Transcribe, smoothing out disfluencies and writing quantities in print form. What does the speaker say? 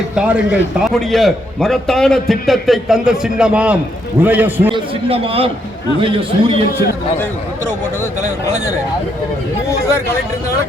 தாருங்கள். தாமுடைய மகத்தான திட்டத்தை தந்த சின்னமாம் உதய சூரிய சின்னமாம் உதய சூரியன் சின்னம். உத்தரவு போட்டது தலைவர் கலைஞர். 100 பேர் கலெக்டர் இருந்தாலும்.